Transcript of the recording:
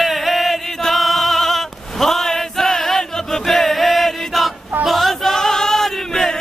बेरिदा, हाय ज़ैनब बेरिदा बाजार में।